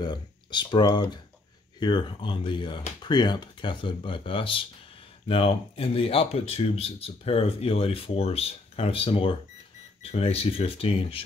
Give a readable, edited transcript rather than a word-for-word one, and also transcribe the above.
Sprague here on the preamp cathode bypass. Now, in the output tubes, it's a pair of EL84s, kind of similar to an AC15.